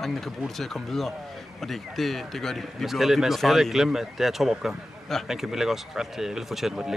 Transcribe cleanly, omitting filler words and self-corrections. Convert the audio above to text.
Drengene kan bruge det til at komme videre, og det gør de. Man skal heller ikke glemme, at det er topopgør. Ja. Ringkøbing ligger også ret velfortjent, hvor de.